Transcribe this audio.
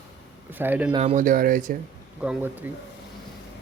সাইডে নামও দেওয়া রয়েছে গঙ্গোত্রী।